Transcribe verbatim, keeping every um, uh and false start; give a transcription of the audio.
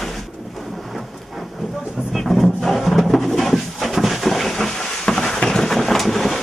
(no speech)